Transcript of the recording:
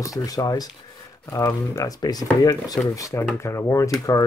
Holster size. That's basically it. Sort of standard kind of warranty card.